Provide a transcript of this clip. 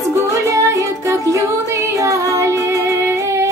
Гуляет, как юный олень.